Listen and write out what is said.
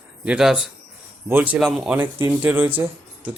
যেটা বলছিলাম অনেক তিনটে রয়েছে। তো।